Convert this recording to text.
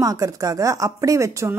ஆக்கிறதுக்காக அப்படியே வச்சோம்னா.